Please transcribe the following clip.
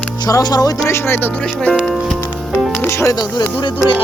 সরাও সরাও, ওই দূরে সরাই দাও, দূরে সরাই দাও, দূরে সরাই দাও, দূরে দূরে দূরে।